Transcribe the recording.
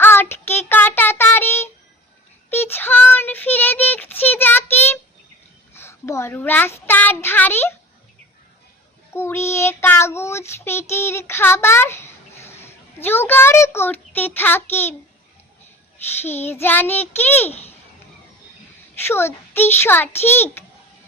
আটকে কাটা তারে পিছন ফিরে দেখছি যাকে বড় রাস্তার ধারে কুড়িয়ে কাগজ পেটির খাবার জোগাড় করতে থাকে। সে জানে কি সত্যি সঠিক।